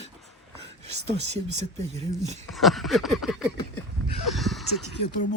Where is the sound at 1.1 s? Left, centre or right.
Right.